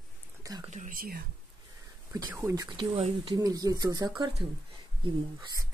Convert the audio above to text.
Так, друзья, потихонечку дела идут. Эмиль ездил за картой, ему.